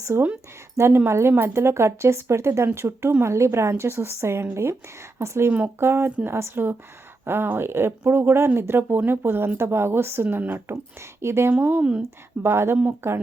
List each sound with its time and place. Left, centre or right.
0.1 s a woman's voice: right
5.5 s speech: right
5.8 s a woman's voice: right
10.2 s speech: right
11.2 s a woman's voice: right
11.8 s speech: centre
12.4 s a woman's voice: right